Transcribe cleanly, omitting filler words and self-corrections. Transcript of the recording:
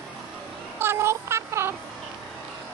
त्यामुळे साफरान.